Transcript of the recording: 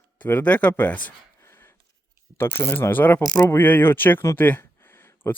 Тверде капець. Так що не знаю. Зараз попробую я його чекнути.